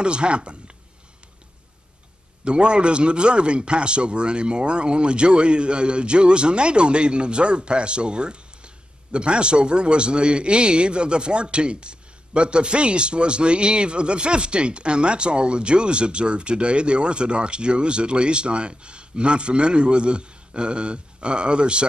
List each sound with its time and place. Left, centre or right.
0.0 s speech: right
2.4 s speech: right